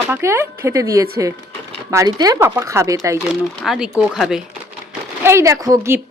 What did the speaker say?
পাপাকে খেতে দিয়েছে, বাড়িতে পাপা খাবে তাই জন্য, আর রিকো খাবে। এই দেখো গিফট।